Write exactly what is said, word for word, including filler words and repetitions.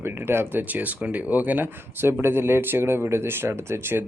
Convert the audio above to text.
పెట్టి ట్యాప్ అయితే చేసుకోండి, ఓకేనా? సో ఇప్పుడైతే లేట్ చేయకుండా వీడియో అయితే స్టార్ట్ అయితే చేద్దాం.